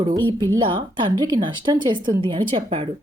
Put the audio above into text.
ఈ పిల్ల తండ్రికి నష్టం చేస్తుంది అని చెప్పాడు.